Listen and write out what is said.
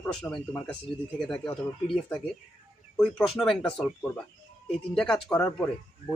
প্রশ্ন ব্যাংক তোমার কাছে যদি থেকে থাকে অথবা পিডিএফ থাকে, ওই প্রশ্ন ব্যাংকটা সলভ করবা। এই তিনটা কাজ করার পরে।